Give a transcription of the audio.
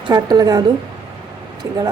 కట్టలు కాదు.